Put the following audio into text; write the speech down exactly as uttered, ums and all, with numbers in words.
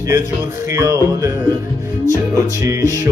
یه جور خیاله، چرا چی.